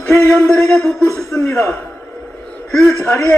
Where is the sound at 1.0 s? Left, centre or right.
Right.